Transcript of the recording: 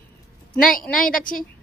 नहीं नहीं दक्षी।